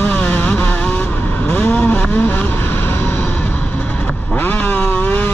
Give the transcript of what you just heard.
(no speech)